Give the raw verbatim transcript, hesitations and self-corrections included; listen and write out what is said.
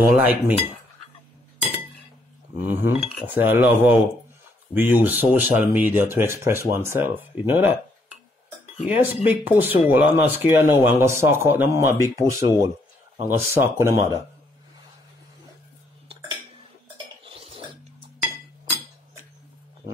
Don't like me. Mm-hmm. I say I love how we use social media to express oneself. You know that? Yes, big pussy hole. I'm not scared of no one. I'm gonna suck out the mama big pussy hole. I'm gonna suck on the mother.